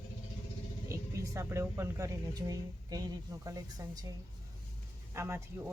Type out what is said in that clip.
એક પીસ આપણે ઓપન કરીને જોઈએ કઈ રીતનું કલેક્શન છે. આમાંથી.